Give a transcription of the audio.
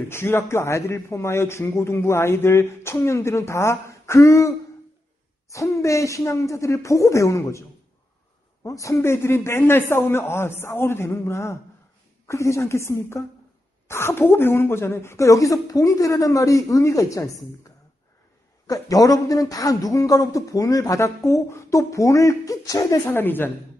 주일학교 아이들을 포함하여 중고등부 아이들, 청년들은 다 그 선배 신앙자들을 보고 배우는 거죠. 선배들이 맨날 싸우면 아, 싸워도 되는구나. 그렇게 되지 않겠습니까? 다 보고 배우는 거잖아요. 그러니까 여기서 본이 되라는 말이 의미가 있지 않습니까? 그러니까 여러분들은 다 누군가로부터 본을 받았고 또 본을 끼쳐야 될 사람이잖아요.